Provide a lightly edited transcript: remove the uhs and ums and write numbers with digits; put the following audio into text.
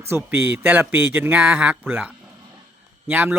สู่ปี แต่ละปีจนง่าหักพุ้นละ ยามล